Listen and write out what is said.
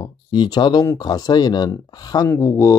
이 자동 가사에는 한국어.